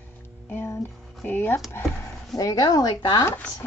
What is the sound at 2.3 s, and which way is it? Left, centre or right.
Speech, left.